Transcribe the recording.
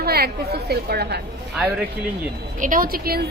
হয়, এক পিসও সেল করা হয়। আয়ুরের ক্লিনজিং। এটা হচ্ছে।